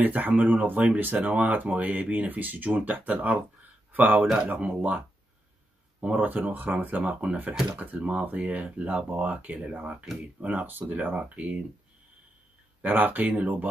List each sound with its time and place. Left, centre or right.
0.0 s speech: right
12.8 s speech: right